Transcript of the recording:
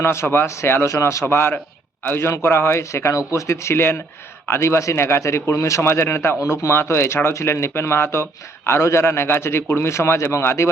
সভা, সে আলোচনা সভার আয়োজন করা হয়। সেখানে উপস্থিত ছিলেন আদিবাসী নেগাচারী কুর্মী সমাজের নেতা অনুপ মাহাতো, এছাড়াও ছিলেন নিপেন মাহাতো, আরও যারা নেগাচারী কুর্মী সমাজ এবং আদিবাসী।